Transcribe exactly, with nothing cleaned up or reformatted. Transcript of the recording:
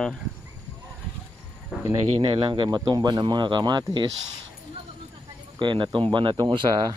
Hinahinay lang kay matumba ng mga kamatis. Kaya natumba na tong usa.